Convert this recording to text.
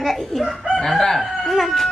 Nanta. Nah.